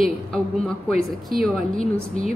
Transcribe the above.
Alguma coisa aqui ou ali nos livros.